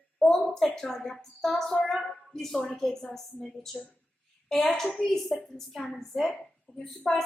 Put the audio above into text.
10 tekrar yaptıktan sonra bir sonraki egzersizime geçiyorum. Eğer çok iyi hissettiniz kendinizi, bugün süper.